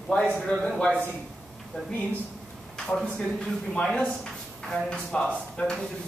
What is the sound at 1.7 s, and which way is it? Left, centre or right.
Speech, centre.